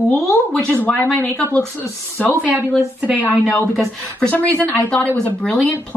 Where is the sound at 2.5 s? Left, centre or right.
Centre.